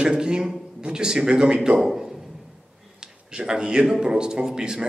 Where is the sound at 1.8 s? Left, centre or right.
Centre.